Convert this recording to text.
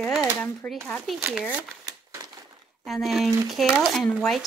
Good, I'm pretty happy here. And then kale and white